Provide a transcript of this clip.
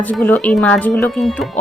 এই মাছগুলো কিন্তু।